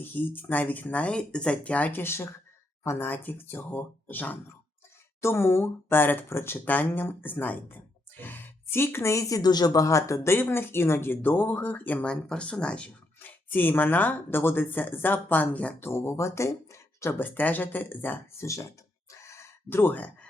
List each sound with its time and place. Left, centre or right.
0.0 s speech: left
10.3 s speech: left
12.1 s speech: centre
13.1 s speech: left
15.9 s speech: left
18.4 s speech: left
19.2 s chicken: left